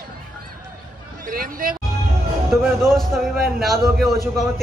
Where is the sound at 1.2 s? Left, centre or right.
Right.